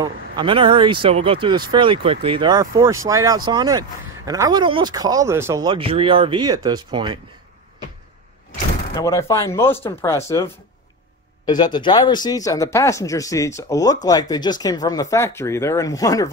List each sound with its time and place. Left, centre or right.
0.0 s speech: centre
8.9 s speech: centre